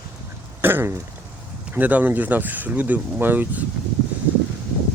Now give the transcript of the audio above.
Недавно дізнався, що люди мають.